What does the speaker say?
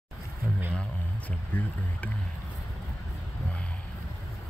Look at that one. That's a beaut right there. Wow.